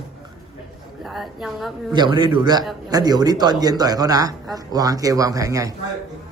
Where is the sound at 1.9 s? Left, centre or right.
Centre.